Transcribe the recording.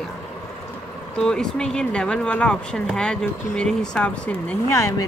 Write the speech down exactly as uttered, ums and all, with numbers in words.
तो इसमें ये लेवल वाला ऑप्शन है जो कि मेरे हिसाब से नहीं आया मेरे।